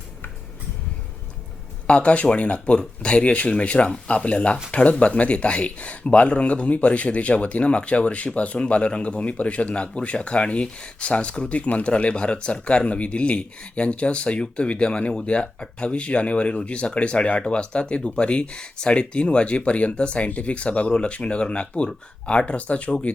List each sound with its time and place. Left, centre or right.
1.9 s speech: left